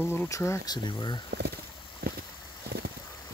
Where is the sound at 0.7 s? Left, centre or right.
Left.